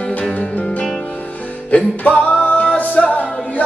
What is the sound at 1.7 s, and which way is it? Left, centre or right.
Music, left.